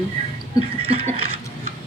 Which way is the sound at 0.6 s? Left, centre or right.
Right.